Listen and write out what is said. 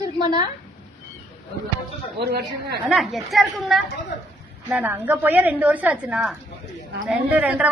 இருக்குமாண்ணா? ஒரு வருஷம். அண்ணா எச்சா இருக்குங்கண்ணா. நான் அங்க போய் 2 வருஷம் ஆச்சுண்ணா. 2, 2.5.